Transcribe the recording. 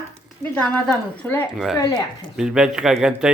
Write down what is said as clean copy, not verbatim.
Bir danadan usulü böyle yapıyoruz. Biz Belçika kentte.